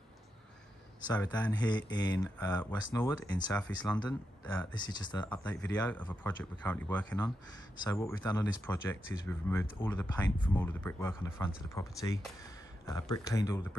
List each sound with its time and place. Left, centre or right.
1.1 s speech: centre
3.5 s speech: centre
4.7 s speech: centre
5.2 s speech: centre